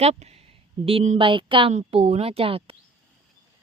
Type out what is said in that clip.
กับ ดินใบก้ามปูเนาะจ้า